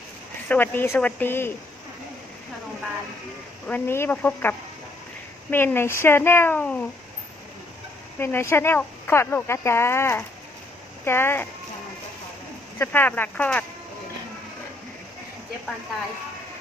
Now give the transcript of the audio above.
สวัสดี สวัสดี มาโรงพยาบาล วันนี้มาพบกับ เมนใน Channel เมนใน Channel คลอดลูกอะจ้า จ้า สภาพหลังคลอด เจ็บปานตาย